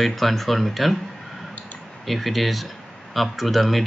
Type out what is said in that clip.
8.4 meter. If it is up to the mid.